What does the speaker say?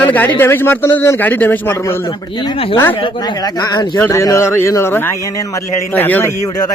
ನನ್ನ ಗಾಡಿ ಡ್ಯಾಮೇಜ್ ಮಾಡ್ತಾನೆ, ನನ್ನ ಗಾಡಿ ಡ್ಯಾಮೇಜ್ ಮಾಡ್ರಿ ಮೊದಲು. ಈಗ ನಾ ಹೇಳ್ರಿ, ಏನ್ ಹೇಳಾರ, ಏನ್ ಹೇಳಾರ? ನಾ ಏನೇನ್ ಮೊದ್ಲು ಹೇಳಿ ಹೇಳ್ರಿ. ಈ ವಿಡಿಯೋದಾಗ.